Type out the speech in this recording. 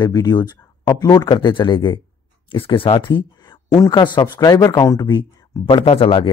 Videos upload करते चले गए। इसके साथ ही उनका सब्सक्राइबर काउंट भी बढ़ता चला गया।